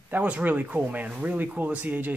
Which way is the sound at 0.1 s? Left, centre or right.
Right.